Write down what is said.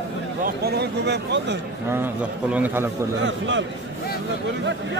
Zohid polvon ko'payib qoldi. Ha, Zohid polvonga talabgorlar ham.